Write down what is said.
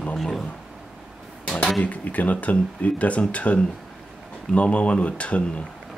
Normal. I mean, it cannot turn, it doesn't turn. Normal one will turn.